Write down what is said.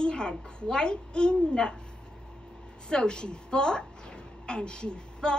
Had quite enough. So she thought and she thought.